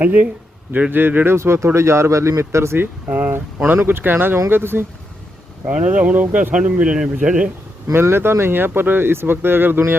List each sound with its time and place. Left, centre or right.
0.0 s speech: right
2.7 s speech: right
5.6 s speech: right
7.9 s speech: right